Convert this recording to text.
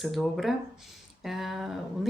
Добре. У